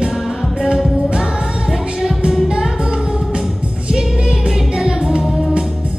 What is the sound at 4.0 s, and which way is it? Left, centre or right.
Music, centre.